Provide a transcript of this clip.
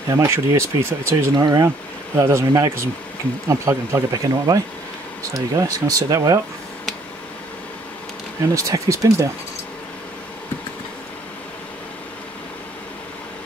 Now make sure the ESP32 is in the right round. But that doesn't really matter because you can unplug it and plug it back in the right way. So there you go, it's going to sit that way up. And let's tack these pins down.